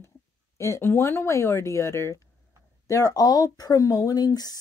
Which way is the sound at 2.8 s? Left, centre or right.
Left.